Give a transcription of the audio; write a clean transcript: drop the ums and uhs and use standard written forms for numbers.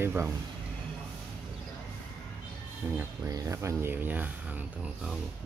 Cái vòng nhập về rất là nhiều nha, hàng tồn kho.